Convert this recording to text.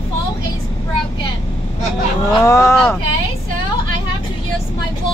Phone is broken. Oh. Okay, so I have to use my voice.